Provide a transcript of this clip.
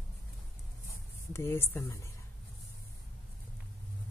De esta manera.